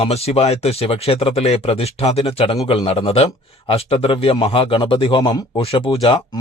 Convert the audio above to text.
നമശിവായത്ത് ശിവക്ഷേത്രത്തിലെ പ്രതിഷ്ഠാദിന ചടങ്ങുകൾ നടന്നത്. അഷ്ടദ്രവ്യ മഹാഗണപതി ഹോമം, ഉഷപൂജ,